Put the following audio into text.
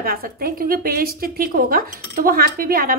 लगा सकते हैं, क्योंकि पेस्ट थिक होगा तो वो हाथ पे भी आराम।